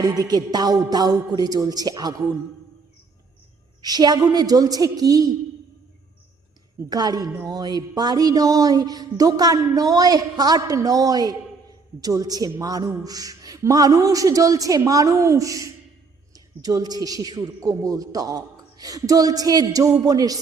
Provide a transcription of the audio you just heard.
চারিদিকে দাউ দাউ করে জ্বলছে আগুন। সে আগুনে জ্বলছে কি? গাড়ি নয়, বাড়ি নয়, দোকান নয়, হাট নয়, জ্বলছে মানুষ, মানুষ জ্বলছে, মানুষ জ্বলছে। শিশুর কোমল ত্বক জ্বলছে, যৌবনের।